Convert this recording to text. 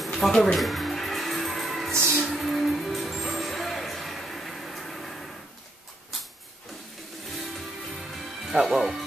Fuck over here. Oh, whoa.